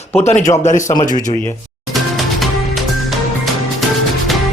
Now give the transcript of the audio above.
પોતાની જવાબદારી સમજવી જોઈએ.